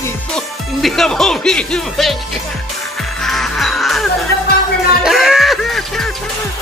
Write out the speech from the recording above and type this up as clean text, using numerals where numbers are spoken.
Dito, hindi na umiibig.